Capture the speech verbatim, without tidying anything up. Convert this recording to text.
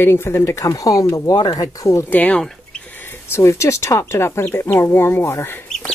Waiting for them to come home, the water had cooled down. So we've just topped it up with a bit more warm water.